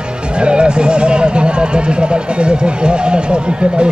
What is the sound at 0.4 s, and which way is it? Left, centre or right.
Speech, right.